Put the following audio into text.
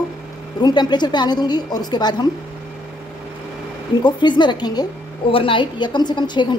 Room temperature पे आने दूंगी और उसके बाद हम इनको फ्रिज में रखेंगे ओवरनाइट या कम से कम 6 घंटे।